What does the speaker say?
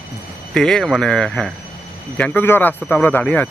তে, মানে হ্যাঁ, গ্যাংটক যাওয়ার রাস্তাতে আমরা দাঁড়িয়ে আছি।